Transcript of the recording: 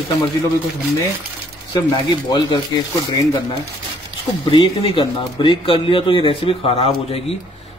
जितना मर्जी लो, because हमने सिर्फ मैगी बॉईल करके इसको ड्रेन करना है, इसको ब्रेक नहीं करना। ब्रेक कर लिया तो ये रेसिपी खराब हो जाएगी।